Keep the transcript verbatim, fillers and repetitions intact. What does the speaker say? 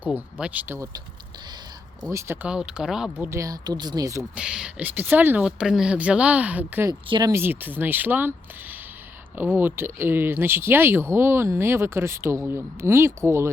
Бачите, от. Ось така от кора буде тут знизу. Спеціально от взяла керамзит, знайшла. От, е, значить, я його не використовую ніколи.